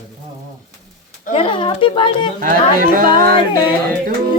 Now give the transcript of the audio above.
Happy birthday. Happy birthday to.